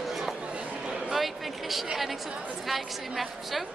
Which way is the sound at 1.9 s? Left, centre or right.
Centre.